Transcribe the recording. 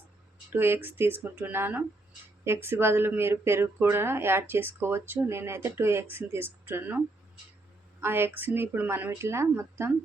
2 eggs తీసుకుంటున్నాను. Eggs బదులు మీరు పెరుగు కూడా యాడ్ చేసుకోవచ్చు. నేనైతే 2 ఎగ్స్ని తీసుకుంటున్నాను. ఆ ఎగ్స్ని ఇప్పుడు మనం ఇట్లా మొత్తం.